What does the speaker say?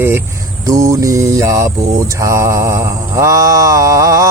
দুনিয়া বোঝা।